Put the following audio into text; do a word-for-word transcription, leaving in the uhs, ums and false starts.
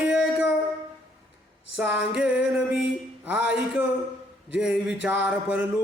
एक सांगेन मी ऐक, जे विचार परलो.